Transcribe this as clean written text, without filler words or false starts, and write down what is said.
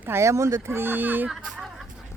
다이아몬드 트리.